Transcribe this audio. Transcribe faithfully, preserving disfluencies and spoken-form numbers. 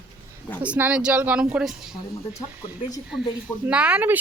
তো স্নানের জল গরম করে ঘরের মধ্যে ঝট করে, বেশিক্ষণ দেরি করবি। না না। বেশি।